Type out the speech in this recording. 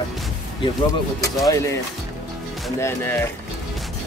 You rub it with the xylene and then.